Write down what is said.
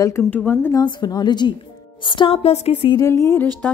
Welcome to Vandana's Phonology. Star Plus के serial ये रिश्ता।